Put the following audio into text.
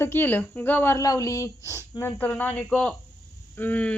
केलं, गवार लावली, नंतर नानिक.